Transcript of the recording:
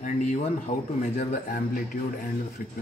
And even how to measure the amplitude and the frequency.